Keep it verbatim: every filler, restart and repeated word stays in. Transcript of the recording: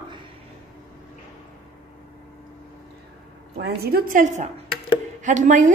وغنزيدو الثالثة. هاد المايونيز.